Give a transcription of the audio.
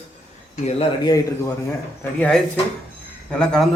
இங்கே எல்லாம் ரெடி ஆகிட்டு இருக்கு பாருங்க. ரெடி ஆயிடுச்சு, நல்லா கலந்து.